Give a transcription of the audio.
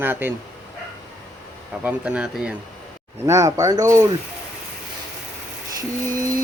Natin. Papamta natin yan. Yan na, fire hole.